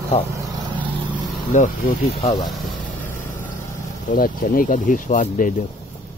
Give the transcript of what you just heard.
खाओ, लो रोटी खाओ आप, थोड़ा चने का भी स्वाद दे दो।